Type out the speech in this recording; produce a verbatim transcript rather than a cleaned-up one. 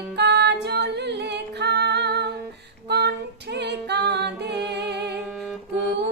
কাজল লেখা কণ্ঠে কাঁদে।